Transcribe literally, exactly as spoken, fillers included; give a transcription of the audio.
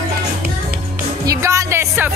You got this, Sophia.